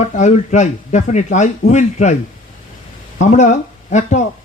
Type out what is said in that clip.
But I will try, definitely I will try. আমরা একটা